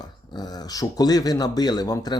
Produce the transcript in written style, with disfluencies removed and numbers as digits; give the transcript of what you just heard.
Що коли ви набили, вам треба.